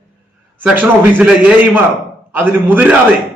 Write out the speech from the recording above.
Section ഓഫീസിലെ AEമാർ അതിന് മുതിരാതെ.